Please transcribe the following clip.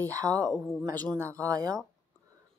مليحة ومعجونه غاية.